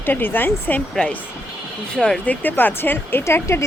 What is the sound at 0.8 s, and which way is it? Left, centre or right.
Speech, centre.